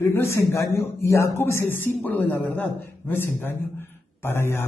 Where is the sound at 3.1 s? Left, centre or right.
Left.